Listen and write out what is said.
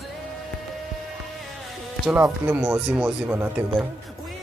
चलो आपके लिए मौजी मौजी बनाते उधर।